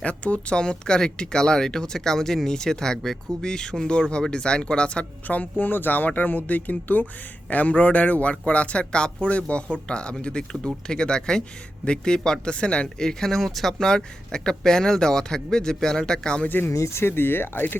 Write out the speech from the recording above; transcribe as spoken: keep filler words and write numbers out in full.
এত চমৎকার একটি কালার, এটা হচ্ছে কামিজের নিচে থাকবে, খুবই সুন্দরভাবে ডিজাইন করা আছে। আর সম্পূর্ণ জামাটার মধ্যেই কিন্তু এমব্রয়ডারি ওয়ার্ক করা আছে। আর কাপড়ের বহরটা আমি যদি একটু দূর থেকে দেখাই, দেখতেই পারতেছেন। অ্যান্ড এখানে হচ্ছে আপনার একটা প্যানেল দেওয়া থাকবে, যে প্যানেলটা কামিজের নিচে দিয়ে, আর এটা।